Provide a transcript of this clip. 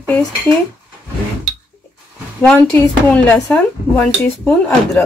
Paste थी, 1 teaspoon लहसुन, 1 teaspoon अदरक।